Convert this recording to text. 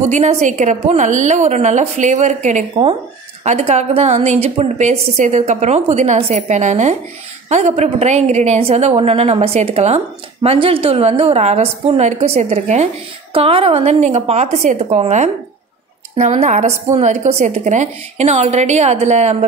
புதினா சேர்க்குறப்போ நல்ல ஒரு நல்ல ஃப்ளேவர் கிடைக்கும். அதுக்காக தான் வந்து இஞ்சி பூண்டு பேஸ்ட் சேர்த்ததுக்கப்புறமா புதினா சேர்ப்பேன் நான். அதுக்கப்புறம் இப்போ ட்ரை இன்க்ரீடியன்ஸ் வந்து ஒன்று ஒன்று நம்ம சேர்த்துக்கலாம். மஞ்சள் தூள் வந்து ஒரு அரை ஸ்பூன் வரைக்கும் சேர்த்துருக்கேன். காரம் வந்து நீங்கள் பார்த்து சேர்த்துக்கோங்க. நான் வந்து அரை ஸ்பூன் வரைக்கும் சேர்த்துக்கிறேன். ஏன்னா ஆல்ரெடி அதில் நம்ம